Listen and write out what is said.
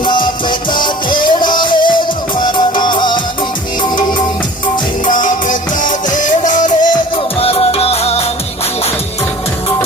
పెద్ద తేడా లేదు మరణానికి, చిన్న పెద్ద తేడా లేదు మరణానికి.